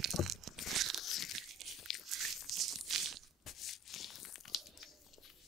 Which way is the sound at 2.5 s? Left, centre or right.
Right.